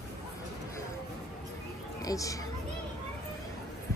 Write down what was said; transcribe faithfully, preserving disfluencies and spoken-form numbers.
এই যে।